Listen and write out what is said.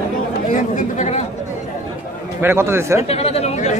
এটা কত দিচ্ছে?